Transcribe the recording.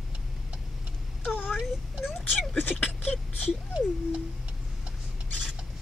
Ai, não te... Fica quietinho.